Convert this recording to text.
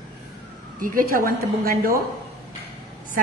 3 cawan tepung gandum.